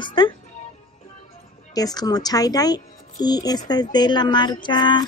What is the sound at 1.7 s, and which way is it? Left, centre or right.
Speech, centre.